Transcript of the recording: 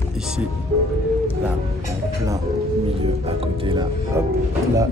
Ici, là, en plein milieu, à côté, là, hop, là.